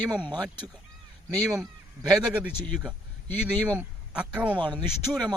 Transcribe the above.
നിയമം മാറ്റുക, നിയമം ഭേദഗതി ചെയ്യുക. ഈ നിയമം അക്രമമാണ്, നിഷ്ഠൂരമാണ്.